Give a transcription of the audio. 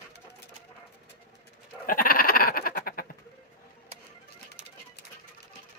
(no speech)